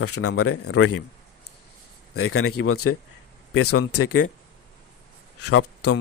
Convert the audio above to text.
ষষ্ঠ নম্বরে রহিম। এখানে কি বলছে, পেছন থেকে সপ্তম।